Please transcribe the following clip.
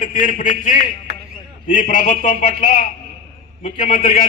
తీర్పునిచ్చి ఈ ప్రభుత్వం పట్ల ముఖ్యమంత్రి గారి.